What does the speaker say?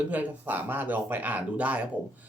พื่อนๆก็สามารถลองไปอ่านดูได้ครับผม